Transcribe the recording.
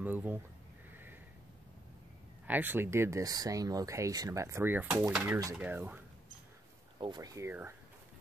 Removal. I actually did this same location about 3 or 4 years ago over here.